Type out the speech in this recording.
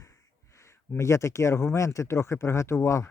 Я такі аргументи трохи приготував.